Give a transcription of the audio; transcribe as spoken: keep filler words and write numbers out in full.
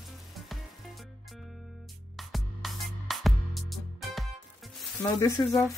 Now this is a